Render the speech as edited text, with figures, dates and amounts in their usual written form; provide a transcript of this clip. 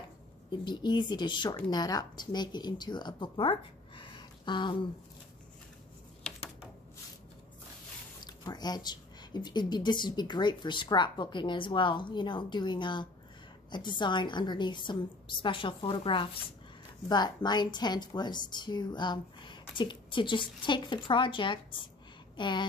It'd be easy to shorten that up to make it into a bookmark or edge. This would be great for scrapbooking as well, you know, doing a design underneath some special photographs. But my intent was to just take the project and